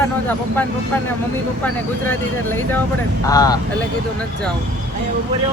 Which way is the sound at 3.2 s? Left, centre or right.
Centre.